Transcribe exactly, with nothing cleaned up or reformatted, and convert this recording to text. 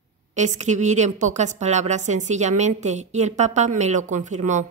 Escribir en pocas palabras sencillamente, y el Papa me lo confirmó.